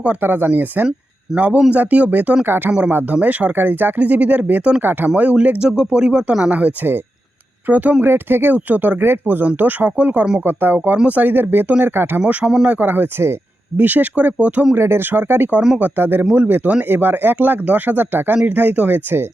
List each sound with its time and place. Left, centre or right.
0.2 s speech: right
1.3 s speech: centre
1.7 s speech: right
8.0 s speech: right
12.2 s speech: right
14.8 s speech: right
16.3 s speech: right
16.9 s speech: right